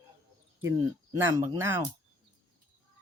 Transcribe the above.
กินน้ำบักนาว